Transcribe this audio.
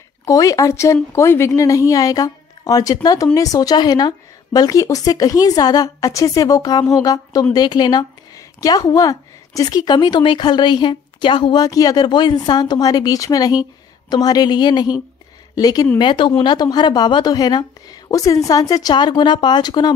कोई अड़चन, कोई विघ्न नहीं आएगा। और जितना तुमने सोचा है ना, बल्कि उससे कहीं ज़्यादा अच्छे से वो काम होगा, तुम देख लेना। क्या हुआ जिसकी कमी तुम्हें खल रही है? क्या हुआ कि अगर वो इंसान तुम्हारे बीच में नहीं, तुम्हारे लिए नहीं, लेकिन मैं तो हूं ना, तुम्हारा बाबा तो है ना। उस इंसान से 4 गुना 5 गुना।